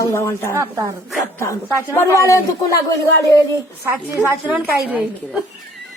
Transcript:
అంటారు, చెప్తారు. మరి వాళ్ళు ఎందుకు నాకు వాడు ఏది? సచ్చినోనికి 5,000.